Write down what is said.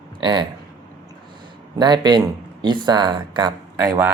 ได้เป็นอิซากับไอวะ